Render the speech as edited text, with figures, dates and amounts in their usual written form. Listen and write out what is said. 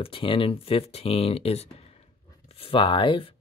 Of 10 and 15 is 5.